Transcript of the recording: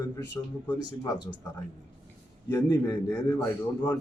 Benefit షోలు కొన్ని సినిమాలు చూస్తారు. ఇవన్నీ నేనేం I don't want.